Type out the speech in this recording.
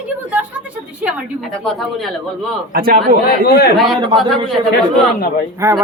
Divorce দেওয়ার সাথে সাথে সে আমার ডিভোর্স। একটা কথা মনে হলো বলবো। আচ্ছা আপু, ভাই, একটা কথা মনে আছে, শেষ করেন না ভাই। হ্যাঁ।